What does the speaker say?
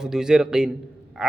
দুই জের কিন।